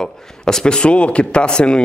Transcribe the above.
As pessoas que estão sendo